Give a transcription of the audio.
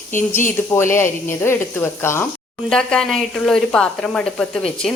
ഇഞ്ചി ഇതുപോലെ അരിഞ്ഞത് എടുത്തു വെക്കാം. ഉണ്ടാക്കാനായിട്ടുള്ള ഒരു പാത്രം അടുപ്പത്ത് വെച്ച്.